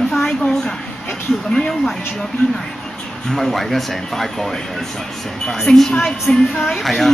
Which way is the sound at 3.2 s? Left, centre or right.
Centre.